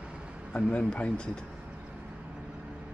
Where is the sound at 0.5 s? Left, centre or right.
Left.